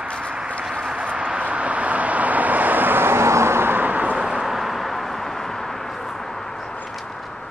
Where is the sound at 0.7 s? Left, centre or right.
Centre.